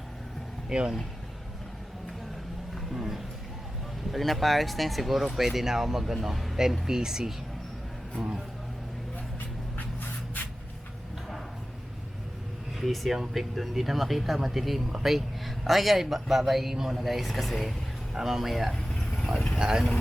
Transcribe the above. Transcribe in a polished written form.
Yun. Pag napaayos na yun, siguro pwede na ako mag ano, 10 PC. PC ang peg doon. Di na makita, madilim. Okay. Okay guys, bye-bye muna guys kasi mamaya mag ano.